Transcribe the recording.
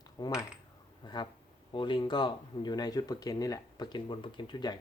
ของใหม่นะครับ O-ring ก็อยู่ในชุดประเก็นนี่แหละประเก็นบนประเก็นชุดใหญ่